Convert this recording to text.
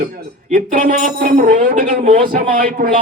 ഇത്രമാത്രം റോഡുകൾ മോശമായിട്ടുള്ള.